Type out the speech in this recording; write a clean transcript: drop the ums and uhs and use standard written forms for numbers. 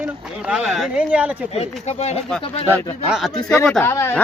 నేను ఏం చేయాలో చెప్పు. తీసుకపోతా.